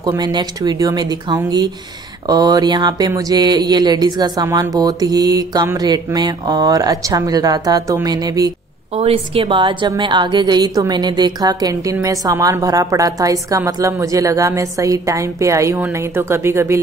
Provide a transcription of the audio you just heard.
आपको मैं next video में दिखाऊंगी। और यहाँ पे मुझे ये लेडीज़ का सामान बहुत ही कम रेट में और अच्छा मिल रहा था, तो मैंने भी। और इसके बाद जब मैं आगे गई तो मैंने देखा कैंटीन में सामान भरा पड़ा था। इसका मतलब मुझे लगा मैं सही टाइम पे आई हूँ, नहीं तो कभी-कभी।